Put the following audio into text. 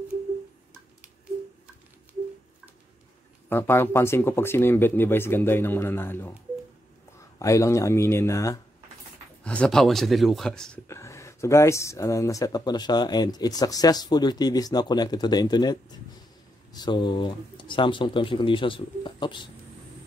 Parang pansin ko pag sino yung bet ni Vice Ganda yun ang mananalo. Ayaw lang niya aminin na sasapawan siya ni Lucas. So guys, na-set up ko na siya and it's successful. Your TV is now connected to the internet. So, Samsung terms and conditions. Oops.